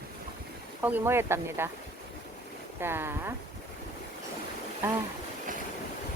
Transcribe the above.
거기 모였답니다. 자, 아.